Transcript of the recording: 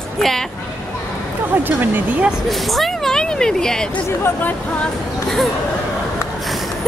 Yeah. God, you're an idiot. Why am I an idiot? Because you walked right past.